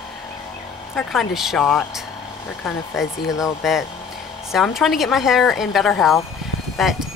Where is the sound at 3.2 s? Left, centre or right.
Centre.